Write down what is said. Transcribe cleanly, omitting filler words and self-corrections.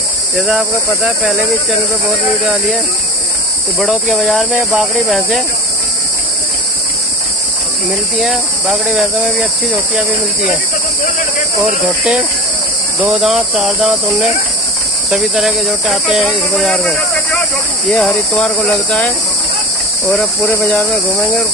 जैसा आपको पता है, पहले भी इस चैनल पे बहुत वीडियो डाली है। तो बड़ौत के बाजार में बाकड़ी भैंसें मिलती हैं। बाकड़ी भैंसों में भी अच्छी झोटियाँ भी मिलती हैं और झोटे 2 दांत 4 दांत उनमें सभी तरह के झोटे आते हैं इस बाजार में। ये हर इतवार को लगता है और अब पूरे बाजार में घूमेंगे।